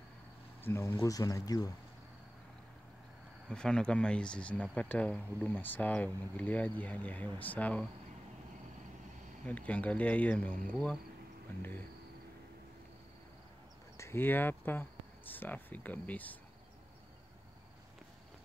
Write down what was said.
Zinaunguzwa na jua. Mfano kama hizi zinapata huduma sawa ya umwagiliaji, hali ya hewa sawa. Tukiangalia hiyo imeungua pande hii hapa safi kabisa.